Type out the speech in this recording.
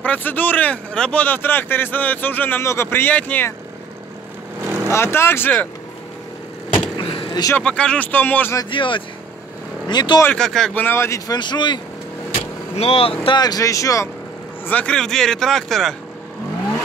Процедуры, работа в тракторе становится уже намного приятнее. А также еще покажу, что можно делать. Не только как бы наводить фэншуй, но также еще, закрыв двери трактора,